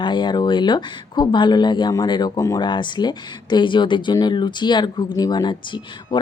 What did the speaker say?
ভাই আর ও এলো, খুব ভালো লাগে আমার এরকম ওরা আসলে। তো এই যে ওদের জন্য লুচি আর ঘুগনি বানাচ্ছি। ওরা।